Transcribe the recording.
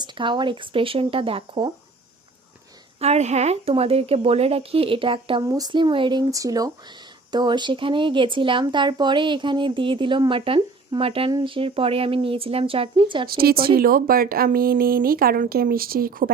খাওয়ার এক্সপ্রেশনটা দেখো। আর হ্যাঁ, তোমাদেরকে বলে রাখি, এটা একটা মুসলিম ওয়েডিং ছিল, তো সেখানেই গেছিলাম। তারপরে এখানে দিয়ে দিল মাটন। মাটনের পরে আমি নিয়েছিলাম চাটনি। চাটনি ছিল, বাট আমি নিইনি, কারণ কি মিষ্টি খুব।